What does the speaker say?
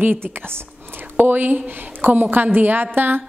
Políticas. Hoy, como candidata